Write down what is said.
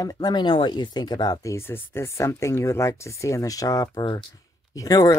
Let me know what you think about these. Is this something you would like to see in the shop, or, you know,